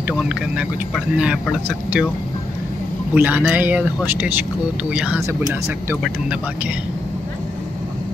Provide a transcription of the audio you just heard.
On करना है, कुछ पढ़ना है पढ़ सकते हो, बुलाना है एयर होस्टेस को तो यहाँ से बुला सकते हो बटन दबा के।